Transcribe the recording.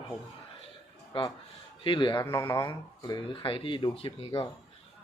ผม ก็ที่เหลือน้องๆ หรือใครที่ดูคลิปนี้ก็